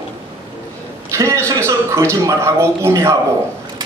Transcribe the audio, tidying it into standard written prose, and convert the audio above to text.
계속해서 거짓말하고 우매하고.